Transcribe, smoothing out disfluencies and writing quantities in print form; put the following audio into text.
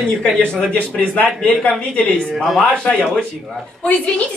Них, конечно, где ж признать, мельком виделись. Мамаша, я очень рад. Ой, извините.